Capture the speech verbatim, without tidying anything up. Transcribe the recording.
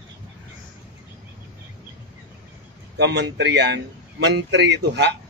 Kementerian, menteri itu hak.